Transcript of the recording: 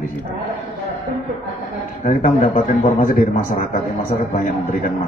Di situ. Dan kita mendapatkan informasi dari masyarakat, ya, masyarakat banyak memberikan.